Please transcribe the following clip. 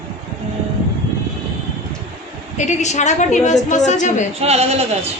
এটা কি সারা বাটি মাসাজ হবে? সব আলাদা আলাদা আছে।